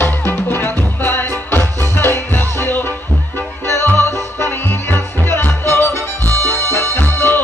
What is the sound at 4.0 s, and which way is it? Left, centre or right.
Music, left.